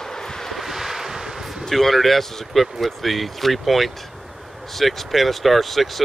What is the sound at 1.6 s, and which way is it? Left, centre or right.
Speech, centre.